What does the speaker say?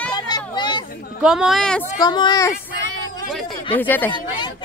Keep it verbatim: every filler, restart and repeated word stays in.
¿Cómo es? ¿Cómo es? diecisiete.